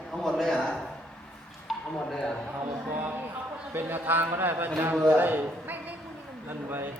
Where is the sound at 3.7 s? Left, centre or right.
Right.